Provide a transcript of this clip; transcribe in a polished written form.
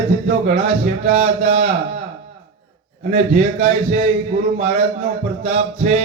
તો ઘણા શેઠા હતા અને જે કાંઈ છે એ ગુરુ મહારાજનો પ્રતાપ છે.